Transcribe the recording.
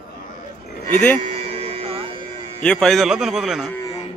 ఇది ఏ పైదలా దున్నపోతులేనా?